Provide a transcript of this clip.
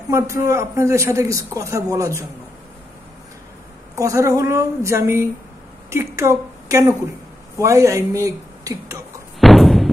একমাত্র আপনাদের সাথে কিছু কথা বলার জন্য। কথাটা হলো যে আমি টিকটক কেন করি, why I make TikTok.